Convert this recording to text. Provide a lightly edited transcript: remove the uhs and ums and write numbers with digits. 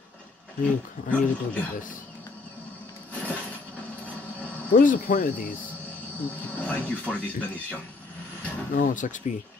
I need to go get this. What is the point of these? Thank you for this bendición. No, it's XP.